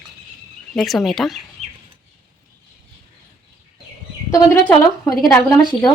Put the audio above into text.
দেখছো মেয়েটা। তো বন্ধুরা চলো, ওইদিকে ডালগুলো আমার সিদ্ধ।